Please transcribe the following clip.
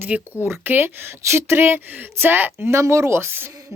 Дві курки чи три. Це на мороз.